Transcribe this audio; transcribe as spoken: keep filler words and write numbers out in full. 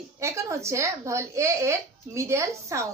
এখন হচ্ছে ভাওয়েল এ এর মিডল সাউন্ড।